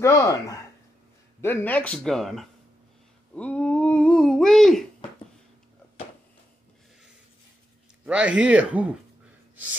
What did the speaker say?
Gun. The next gun. Ooh wee. Right here. Ooh.